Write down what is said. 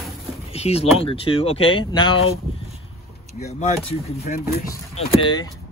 He's longer too. Okay, now. You got my two contenders. Okay.